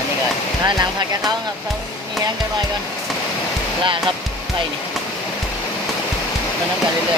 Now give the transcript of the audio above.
นี่ก็หาหนังผักกระเขาครับเขามีแห้งจะหน่อยก่อน ล่าครับไปนี่ มาน้ำกันเรื่อยๆ